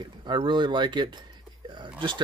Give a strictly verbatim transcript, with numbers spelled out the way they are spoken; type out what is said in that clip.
I really like it. Uh, just